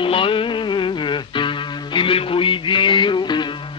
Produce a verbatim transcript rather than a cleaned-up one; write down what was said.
الله في ملكو يديرو.